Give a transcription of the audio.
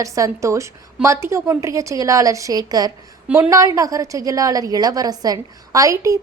சந்தோஷ், மத்திய ஒன்றிய செயலாளர் சேகர், முன்னாள் நகர செயலாளர் இளவரசன், ஐடி.